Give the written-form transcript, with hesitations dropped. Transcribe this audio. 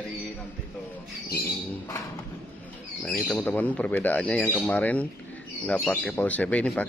Nanti tuh. Nah ini teman-teman perbedaannya yang kemarin nggak pakai paus CB, ini pakai.